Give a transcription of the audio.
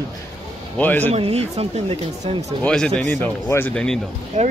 What is it? Someone needs something, they can sense it. What is it they need though? What is it they need though?